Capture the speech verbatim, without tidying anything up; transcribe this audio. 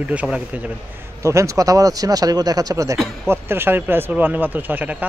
Video সবার আগে পেয়ে যাবেন। তো ফ্রেন্ডস, কথা বলাচ্ছি না, শাড়িগুলো দেখাচ্ছে, আপনারা দেখেন। প্রত্যেকটা শাড়ির প্রাইস পড়বে অনলি মাত্র ছশো টাকা।